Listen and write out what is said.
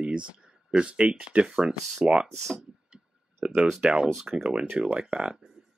These, there's 8 different slots that those dowels can go into like that.